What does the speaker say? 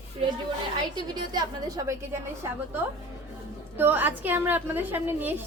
Red রিবনের আরেকটি ভিডিওতে আপনাদের সবাইকে জানাই স্বাগত। তো আজকে আমরা আপনাদের সামনে নিয়ে